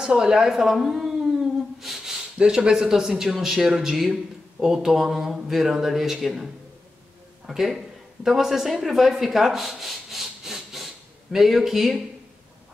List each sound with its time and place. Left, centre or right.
0.0 s speech: centre
1.8 s a sound: centre
2.3 s speech: centre